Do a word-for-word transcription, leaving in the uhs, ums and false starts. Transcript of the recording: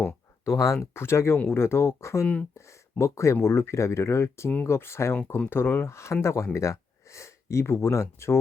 또한 부작용 우려도 큰 머크의 몰누피라비르를 긴급 사용 검토를 한다고 합니다. 이 부분은.